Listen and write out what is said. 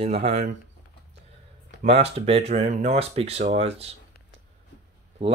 In the home. Master bedroom, nice big size.